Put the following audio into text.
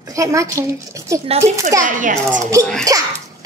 Okay, my turn. Nothing for that yet. Pizza.